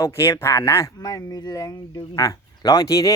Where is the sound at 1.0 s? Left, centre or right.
Left.